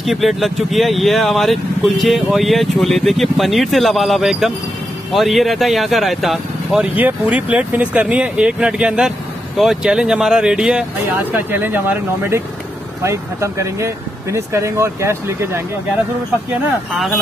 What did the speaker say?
की प्लेट लग चुकी है। ये है हमारे कुलचे और ये छोले, देखिए पनीर से लबालब है एकदम। और ये रहता है यहाँ का रायता। और ये पूरी प्लेट फिनिश करनी है 1 मिनट के अंदर। तो चैलेंज हमारा रेडी है भाई। आज का चैलेंज हमारे नोमेडिक भाई खत्म करेंगे, फिनिश करेंगे और कैश लेके जाएंगे। 1100 रुपये पक्की है ना?